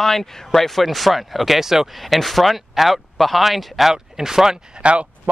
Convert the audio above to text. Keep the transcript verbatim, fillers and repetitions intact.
Right foot in front, okay? So in front, out, behind, out, in front, out,